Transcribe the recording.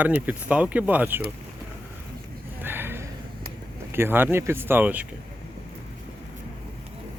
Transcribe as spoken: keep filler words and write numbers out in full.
Гарні підставки бачу. Такі гарні підставочки.